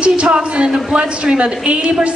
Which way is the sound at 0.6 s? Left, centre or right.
Centre.